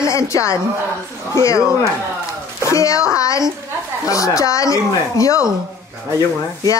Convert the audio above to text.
And Trần. Hiếu. Hiếu, Hạnh, Trần, Dung. À, Dung hả? Yeah.